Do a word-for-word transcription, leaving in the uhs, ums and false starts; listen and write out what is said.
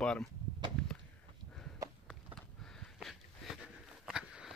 bottom.